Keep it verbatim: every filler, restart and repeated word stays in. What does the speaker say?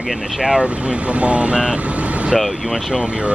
Get in the shower between football and that. So you wanna show them your